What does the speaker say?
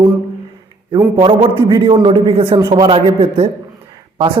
এবং পরবর্তী ভিডিওর নোটিফিকেশান সবার আগে পেতে পাশে।